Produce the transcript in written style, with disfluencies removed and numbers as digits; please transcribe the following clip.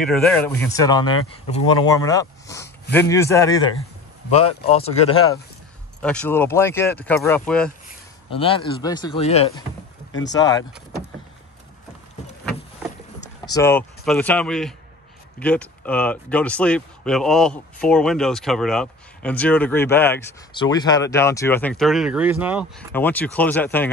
Heater there that we can sit on there if we want to warm it up. Didn't use that either, but also good to have. Extra little blanket to cover up with. And that is basically it inside. So by the time we go to sleep, we have all four windows covered up and 0-degree bags. So we've had it down to, I think, 30 degrees now. And once you close that thing